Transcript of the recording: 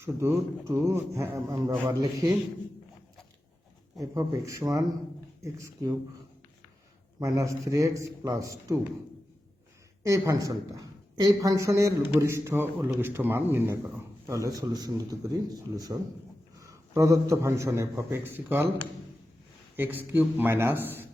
শুধু টু। হ্যাঁ, আমরা আবার লিখি, F of x সমান x cube minus three x plus two। এই ফাংশনটা, এই ফাংশনের গরিষ্ঠ ও লঘিষ্ঠ মান নির্ণয় করো। তাহলে সলিউশন যদি করি, সলিউশন, প্রদত্ত function f of x equal x cube minus।